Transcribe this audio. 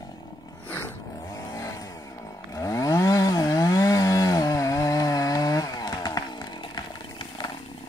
(no speech)